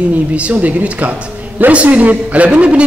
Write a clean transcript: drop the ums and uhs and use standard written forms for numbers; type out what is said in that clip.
Inhibition des GLUT4. L'insuline, على بالنا بلي.